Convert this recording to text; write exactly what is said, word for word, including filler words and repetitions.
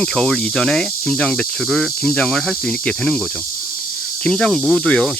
겨울 이전에 김장 배추를 김장을 할 수 있게 되는 거죠. 김장 무도요.